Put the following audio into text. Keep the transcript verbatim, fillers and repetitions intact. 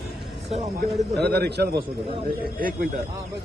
साहेब, आमच्या गाडीत. त्याला त्या रिक्षात बसवतो. ए- एक मिनिट.